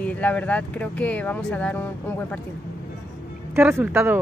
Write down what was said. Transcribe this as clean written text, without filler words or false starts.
La verdad creo que vamos a dar un buen partido. ¿Qué resultado?